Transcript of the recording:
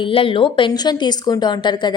ఇళ్లల్లో పెన్షన్ తీసుకుంటూ ఉంటారు కదా.